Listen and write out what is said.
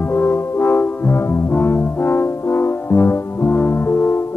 (no speech)